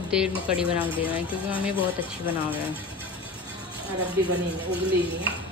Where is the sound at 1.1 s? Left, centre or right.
Centre.